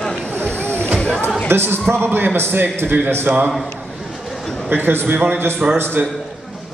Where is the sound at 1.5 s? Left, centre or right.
Right.